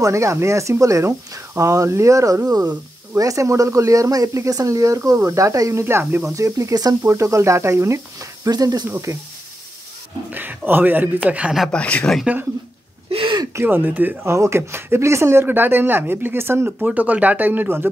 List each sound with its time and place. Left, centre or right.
0.0 s speech: right
6.3 s speech: right
6.7 s speech: right
7.1 s speech: right
8.5 s speech: right
10.3 s speech: right
11.7 s speech: centre
13.2 s a sound: right
13.6 s speech: right
14.2 s speech: right
16.8 s speech: centre